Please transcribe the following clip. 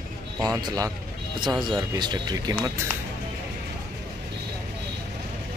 5,50,000 रुपये इस ट्रैक्टर की कीमत।